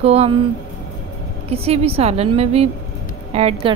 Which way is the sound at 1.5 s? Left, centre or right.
Right.